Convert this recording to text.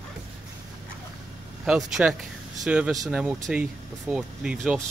Health check, service and MOT before it leaves us.